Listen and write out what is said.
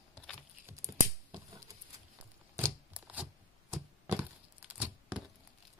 (no speech)